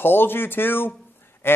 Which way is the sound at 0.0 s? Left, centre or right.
Left.